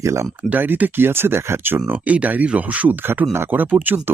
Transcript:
গেলাম ডায়েরিতে কি আছে দেখার জন্য। এই ডায়েরির রহস্য উদ্ঘাটন না করা পর্যন্ত।